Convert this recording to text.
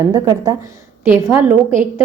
बंद करता तेव्हा लोक एक तर.